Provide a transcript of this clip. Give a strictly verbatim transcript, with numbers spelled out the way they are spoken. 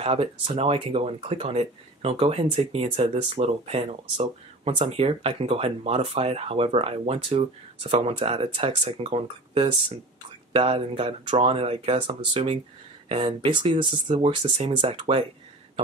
Have it. So now I can go and click on it, and it'll go ahead and take me into this little panel. So once I'm here, I can go ahead and modify it however I want to. So if I want to add a text, I can go and click this and click that and kind of draw on it, I guess, I'm assuming. And basically this is the works the same exact way. Now